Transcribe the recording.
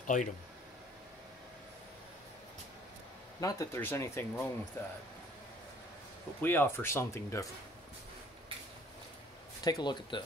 item. Not that there's anything wrong with that, but we offer something different. Take a look at this.